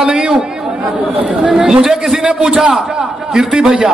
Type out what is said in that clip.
नहीं हूं। मुझे किसी ने पूछा, कीर्ति भैया।